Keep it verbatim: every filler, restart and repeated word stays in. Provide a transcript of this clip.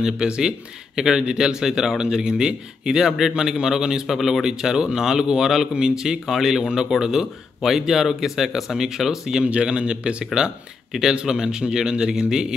చెప్పేసి ఇక్కడ డీటెయిల్స్ అయితే రావడం జరిగింది. ఇదే అప్డేట్ మనకి మరొక న్యూస్ పేపర్లో కూడా ఇచ్చారు. నాలుగు వారాలకు మించి ఖాళీలు ఉండకూడదు, వైద్య ఆరోగ్య శాఖ సమీక్షలో సీఎం జగన్ అని చెప్పేసి ఇక్కడ డీటెయిల్స్లో మెన్షన్ చేయడం జరిగింది.